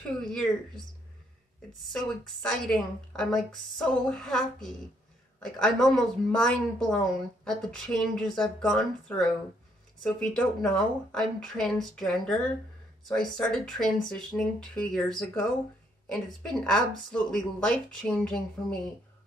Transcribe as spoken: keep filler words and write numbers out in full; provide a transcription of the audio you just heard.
Two years. It's so exciting. I'm like so happy. Like I'm almost mind blown at the changes I've gone through. So if you don't know, I'm transgender. So I started transitioning two years ago, and it's been absolutely life-changing for me.